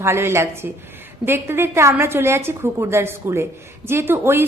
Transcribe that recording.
ভালোই লাগছে। দেখতে দেখতে আমরা চলে যাচ্ছি খুকুরদার স্কুলে। যেহেতু ওই